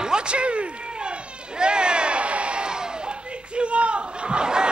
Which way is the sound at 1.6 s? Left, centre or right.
Right.